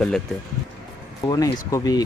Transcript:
कर लेते हैं। लोगों ने इसको भी।